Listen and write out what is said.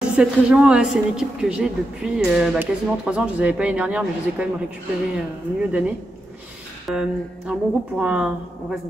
Cette région, c'est une équipe que j'ai depuis quasiment 3 ans. Je ne les avais pas l'année dernière, mais je les ai quand même récupérées au milieu d'année. Un bon groupe pour un. On reste.